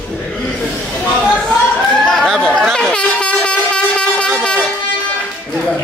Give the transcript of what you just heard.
Brawo, brawo! Brawo!